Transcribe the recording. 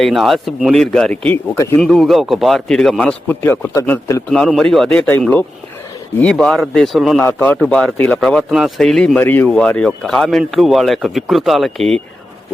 అయిన ఆసిఫ్ మునీర్ గారికి ఒక హిందువుగా, ఒక భారతీయుడిగా మనస్ఫూర్తిగా కృతజ్ఞత తెలుపుతున్నాను. మరియు అదే టైంలో ఈ భారతదేశంలో నా తోటి భారతీయుల ప్రవర్తనా శైలి మరియు వారి యొక్క కామెంట్లు, వాళ్ళ యొక్క వికృతాలకి